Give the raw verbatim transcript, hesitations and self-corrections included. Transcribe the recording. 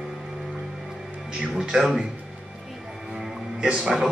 You will tell me. Yes, my lord.